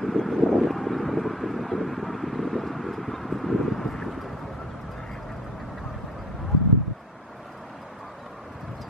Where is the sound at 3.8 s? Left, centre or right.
Centre.